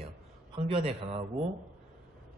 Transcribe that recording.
황변에 강하고.